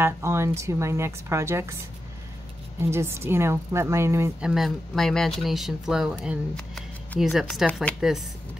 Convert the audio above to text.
On to my next projects and just, you know, let my imagination flow and use up stuff like this.